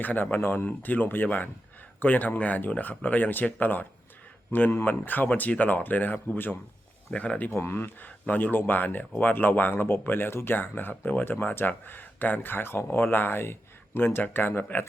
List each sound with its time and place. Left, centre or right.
0.0 s speech: left
4.9 s speech: left
7.1 s speech: left
7.5 s speech: left
8.0 s speech: left